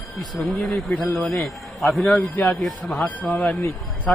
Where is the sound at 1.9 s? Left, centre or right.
Centre.